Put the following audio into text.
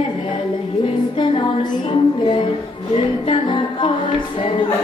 Väl, inte någon yngre utan någon Karlsson.